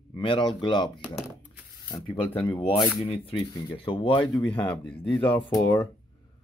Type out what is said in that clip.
Metal gloves. And people tell me, why do you need three fingers? So why do we have these? These are for